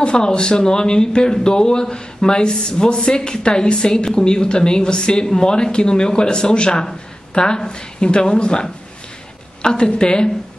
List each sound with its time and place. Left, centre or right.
0.0 s speech: left